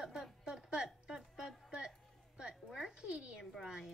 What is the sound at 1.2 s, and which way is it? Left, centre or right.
A woman's voice, centre.